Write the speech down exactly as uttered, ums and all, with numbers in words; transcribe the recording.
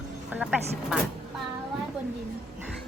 คนละ แปดสิบ บาท ปลาว่ายบนดิน